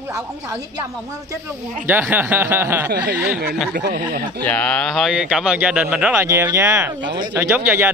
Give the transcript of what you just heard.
Ông sợ hiếp dâm ông nó chết luôn. Dạ. Dạ thôi cảm ơn gia đình mình rất là nhiều nha. Chúc cho gia